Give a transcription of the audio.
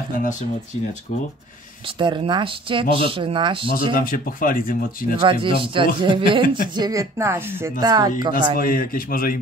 Na naszym odcineczku. 14, 13. Może tam się pochwali tym odcineczkiem 29, 19. Tak, kochani. Na swoje jakieś może.